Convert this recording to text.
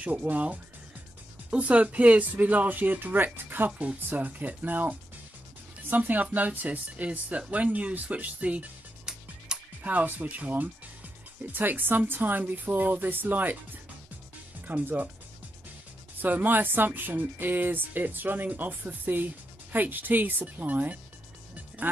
Short while. Also appears to be largely a direct coupled circuit. Now, something I've noticed is that when you switch the power switch on, it takes some time before this light comes up. So my assumption is it's running off of the HT supply.